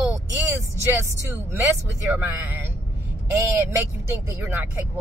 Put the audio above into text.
Is just to mess with your mind and make you think that you're not capable.